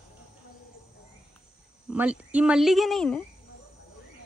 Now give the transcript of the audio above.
ई मल्लिगे नहीं ने?